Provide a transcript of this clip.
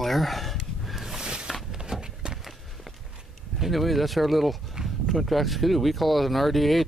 There. Anyway, that's our little Twintrac Skidoo. We call it an RDA